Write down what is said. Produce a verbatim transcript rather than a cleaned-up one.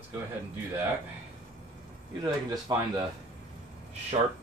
Let's go ahead and do that. Usually I can just find a sharp